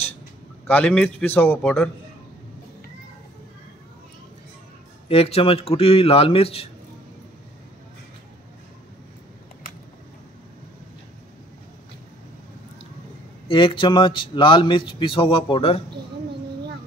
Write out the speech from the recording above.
काली मिर्च पिसा हुआ पाउडर, 1 चम्मच कुटी हुई लाल मिर्च, 1 चम्मच लाल मिर्च पिसा हुआ पाउडर।